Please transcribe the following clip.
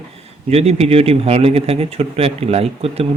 যদি ভিডিওটি ভালো লেগে থাকে, ছোট্ট একটি লাইক করতে ভুলবেন।